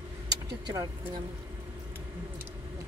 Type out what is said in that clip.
찍지 말고 그냥.